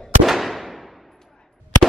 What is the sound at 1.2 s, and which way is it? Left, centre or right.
Gunshot, centre.